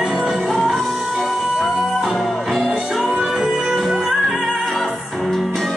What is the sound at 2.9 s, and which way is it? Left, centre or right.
Music, centre.